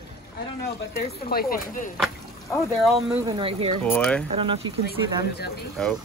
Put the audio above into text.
I don't know, but there's some koi fish food. Oh, they're all moving right here. Koi. I don't know if you can see them. Oh.